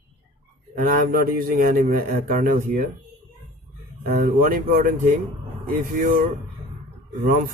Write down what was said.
And I am not using any kernel here. And one important thing, if your ROM